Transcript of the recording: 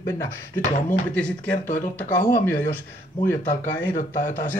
Mennään. Nyt mun piti sitten kertoa, että ottakaa huomioon, jos muijat alkaa ehdottaa jotain.